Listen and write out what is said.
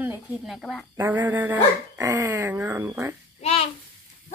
Để thịt này các bạn. Đâu đâu đâu đâu. À ngon quá. Nè.